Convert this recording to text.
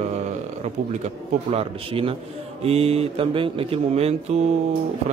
República Popular da China, e também naquele momento.